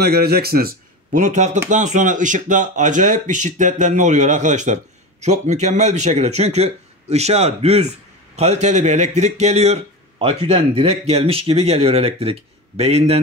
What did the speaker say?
Göreceksiniz. Bunu taktıktan sonra ışıkta acayip bir şiddetlenme oluyor arkadaşlar. Çok mükemmel bir şekilde. Çünkü ışığa düz kaliteli bir elektrik geliyor. Aküden direkt gelmiş gibi geliyor elektrik. Beyinden.